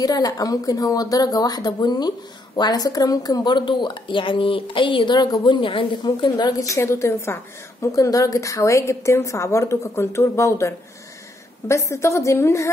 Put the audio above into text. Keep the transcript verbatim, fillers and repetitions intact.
لا، ممكن هو درجة واحدة بني. وعلى فكرة ممكن برضو يعني اي درجة بني عندك، ممكن درجة shadow تنفع، ممكن درجة حواجب تنفع برضو ك contour powder، بس تاخدي منها.